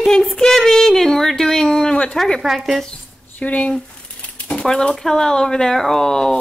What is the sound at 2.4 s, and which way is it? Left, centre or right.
Speech, centre.